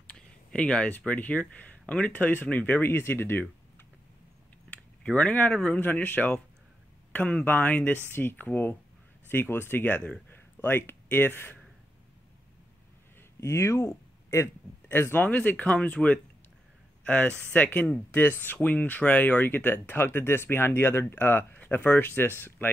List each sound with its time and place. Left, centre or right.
0.0 s a sound: centre
0.9 s speech: left
4.6 s speech: centre
5.8 s speech: left
13.4 s speech: left
14.9 s speech: left